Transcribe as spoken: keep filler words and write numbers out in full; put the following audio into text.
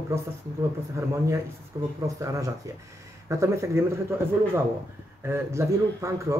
Prosta, stosunkowo proste harmonie i stosunkowo proste aranżacje. Natomiast jak wiemy, trochę to ewoluowało. E, Dla wielu punk rock